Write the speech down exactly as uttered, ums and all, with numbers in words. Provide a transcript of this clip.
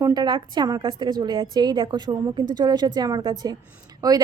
ফোনটা রাখছে, আমার কাছ থেকে চলে যাচ্ছে। এই দেখো সৌম্য কিন্তু চলে এসেছে আমার কাছে। ওই।